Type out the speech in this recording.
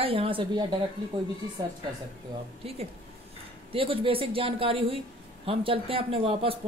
यहाँ से भी आप डायरेक्टली कोई भी चीज़ सर्च कर सकते हो आप, ठीक है। तो ये कुछ बेसिक जानकारी हुई। हम चलते हैं अपने वापस।